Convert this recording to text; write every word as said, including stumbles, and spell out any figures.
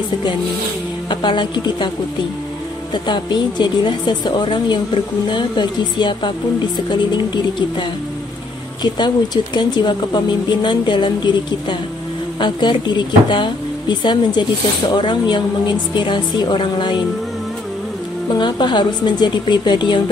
Disegani, apalagi ditakuti. Tetapi jadilah seseorang yang berguna bagi siapapun di sekeliling diri kita. Kita wujudkan jiwa kepemimpinan dalam diri kita, agar diri kita bisa menjadi seseorang yang menginspirasi orang lain. Mengapa harus menjadi pribadi yang